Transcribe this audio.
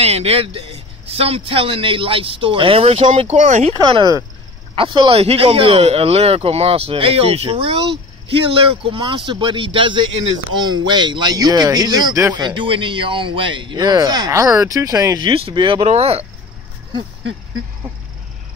They're some telling their life stories. And Rich Homie Quan, he kind of, I feel like he gonna be a lyrical monster in the future. For real, he a lyrical monster, but he does it in his own way. Like, you can be lyrical and do it in your own way. You know what I'm saying? I heard 2 Chainz used to be able to rap.